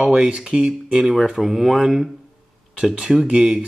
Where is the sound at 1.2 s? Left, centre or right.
Centre.